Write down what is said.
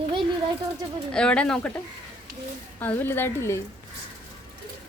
എവിടെ നോക്കട്ടെ? അത് വലുതായിട്ടില്ലേ?